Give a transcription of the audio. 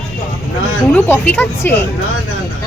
বুনু কফি খাচ্ছে।